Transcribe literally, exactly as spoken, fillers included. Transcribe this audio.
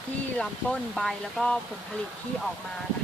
ที่ลำต้นใบแล้วก็ผลผลิตที่ออกมานะคะ